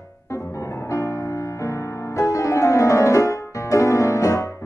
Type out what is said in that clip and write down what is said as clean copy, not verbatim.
(no speech)